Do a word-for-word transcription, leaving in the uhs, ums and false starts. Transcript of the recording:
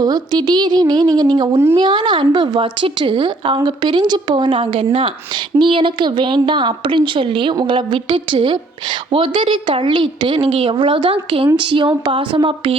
திடீர்னு நீங்கள் நீங்கள் உண்மையான அன்பு வச்சுட்டு அவங்க பிரிஞ்சு போனாங்கன்னா, நீ எனக்கு வேண்டாம் அப்படின்னு சொல்லி உங்களை விட்டுட்டு உதறி தள்ளிட்டு, நீங்கள் எவ்வளோதான் கெஞ்சியும் பாசமாக.